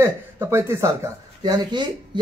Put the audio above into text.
तो 35 साल का, तो यानी कि।